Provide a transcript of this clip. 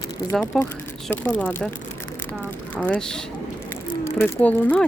Запах шоколада. Так. Але ж прикол у.